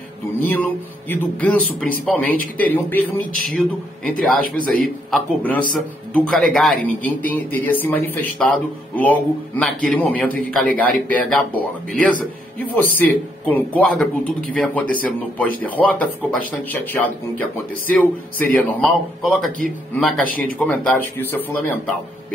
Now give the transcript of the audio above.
Do Nino e do Ganso, principalmente, que teriam permitido, entre aspas, aí, a cobrança do Calegari. Ninguém teria se manifestado logo naquele momento em que Calegari pega a bola, beleza? E você concorda com tudo que vem acontecendo no pós-derrota? Ficou bastante chateado com o que aconteceu? Seria normal? Coloca aqui na caixinha de comentários, que isso é fundamental.